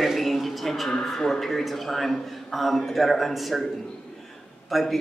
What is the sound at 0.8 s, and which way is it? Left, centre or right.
A man's voice, centre.